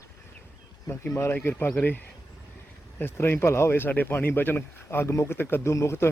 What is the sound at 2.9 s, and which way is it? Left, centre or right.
Speech, left.